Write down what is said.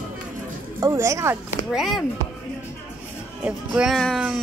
Oh, they got Grim. If Grim.